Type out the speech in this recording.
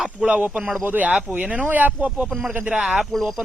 ಆ್ಯಪ್ಗಳ open ಮಾಡ್ಬೋದು. App ಏನೇನೋ app open ಮಾಡ್ಕೊಂತೀರಾ, ಆ್ಯಪ್ಗಳು ಓಪನ್.